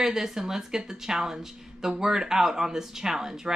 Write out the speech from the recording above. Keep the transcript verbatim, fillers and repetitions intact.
This and let's get the challenge, the word out on this challenge, right?